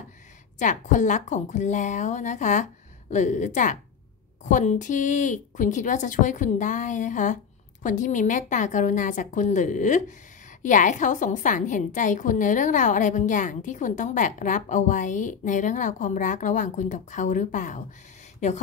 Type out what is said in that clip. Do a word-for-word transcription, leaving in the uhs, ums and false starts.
จากคนรักของคุณแล้วนะคะ หรือจาก คนที่คุณคิดว่าจะช่วยคุณได้นะคะ คนที่มีเมตตากรุณาจากคุณหรือ อยากให้เขาสงสารเห็นใจคุณในเรื่องราวอะไรบางอย่าง ที่คุณต้องแบกรับเอาไว้ในเรื่องราวความรักระหว่างคุณกับเขาหรือเปล่า เดี๋ยว